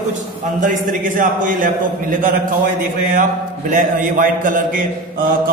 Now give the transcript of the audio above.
कुछ अंदर इस तरीके से आपको ये लैपटॉप मिलेगा रखा हुआ है, देख रहे हैं आप ब्लैक, ये व्हाइट कलर के।